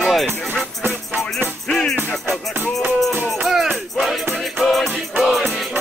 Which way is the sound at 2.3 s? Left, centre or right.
Right.